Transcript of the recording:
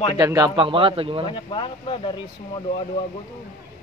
Kerjaan gampang banget atau gimana? Banyak banget lah dari semua doa-doa gue tuh.